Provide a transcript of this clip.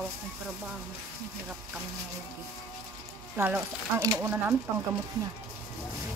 Kong trabaho. Hirap kami ngayon eh. Lalo, ang inuuna namin, panggamot niya.